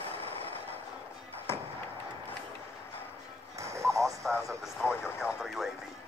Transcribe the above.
Hostiles have destroyed your counter UAV.